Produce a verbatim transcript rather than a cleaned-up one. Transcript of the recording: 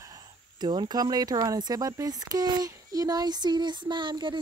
Don't come later on and say, but Miss K, you know, I see this man get his